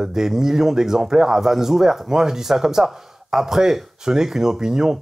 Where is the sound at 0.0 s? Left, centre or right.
Centre.